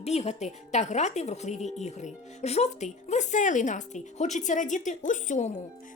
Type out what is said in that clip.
Бігати та грати в рухливі ігри. Жовтий – веселий настрій, хочеться радіти усьому.